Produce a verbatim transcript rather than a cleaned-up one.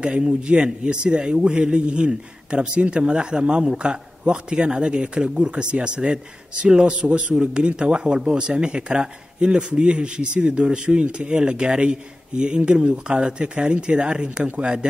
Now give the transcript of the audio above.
Ay muujiyeen iyo sida ay ugu heelan yihiin garabsiinta madaxda maamulka wakhtigan adag ee kala guurka siyaasadeed, si loo sugo suuragelinta wax walba oo saamixi kara in la fuliyo heshiisyadii doorashooyinka ee la gaaray iyo in Galmudug qaadato kaalinteeda arrinkan ku aadan.